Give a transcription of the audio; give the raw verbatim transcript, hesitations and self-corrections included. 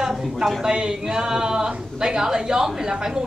Đồng tiền để gỡ lại vốn thì là phải mua.